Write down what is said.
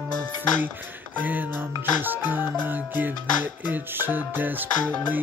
A flea, and I'm just gonna give the itch to desperately.